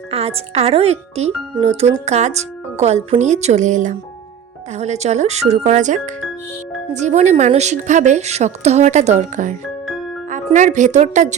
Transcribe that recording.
আজ আরও একটি নতুন কাজ ও গল্প নিয়ে চলে এলাম। তাহলে চলো শুরু করা যাক। জীবনে মানসিকভাবে শক্ত হওয়াটা দরকার। আপনার ভেতরটা।